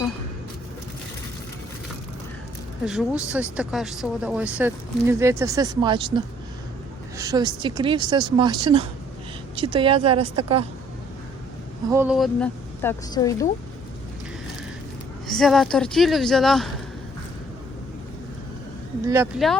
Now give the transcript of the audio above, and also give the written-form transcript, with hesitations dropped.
Жус, ось така ж сода. Ой, все, мені здається, все смачно. Що в стеклі, все смачно. Чи то я зараз така голодна. Так, все, йду. Взяла тортілю, взяла для плям.